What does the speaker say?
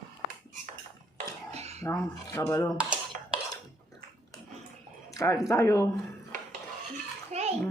Yan, kabalo. Kain tayo. Hey.